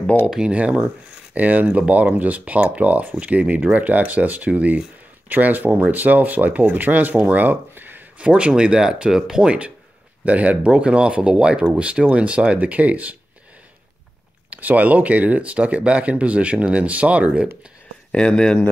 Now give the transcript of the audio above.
Ball peen hammer, and the bottom just popped off, which gave me direct access to the transformer itself. So I pulled the transformer out. Fortunately, that point that had broken off of the wiper was still inside the case. So I located it, stuck it back in position, and then soldered it. And then